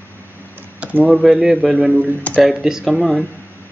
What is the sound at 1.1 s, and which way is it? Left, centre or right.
Speech, centre.